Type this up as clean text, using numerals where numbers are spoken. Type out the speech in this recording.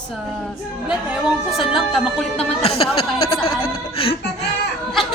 Sa, ewan ko saan lang, makulit naman talaga ako kahit saan.